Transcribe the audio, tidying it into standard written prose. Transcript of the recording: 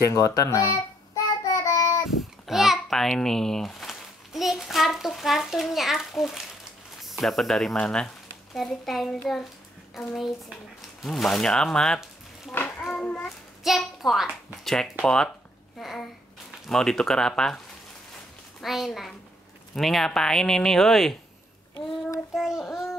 Jenggotan nah. Lihat. Apa ini? Ini kartu-kartunya aku. Dapat dari mana? Dari Timezone Amazing. Banyak amat. Jackpot. Jackpot. Mau ditukar apa? Mainan. Ini ngapain ini, hoi?